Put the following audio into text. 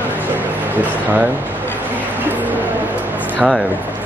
It's time. It's time.